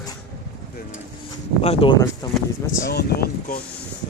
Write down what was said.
Макдональдс там є, бачиш? А вон кот.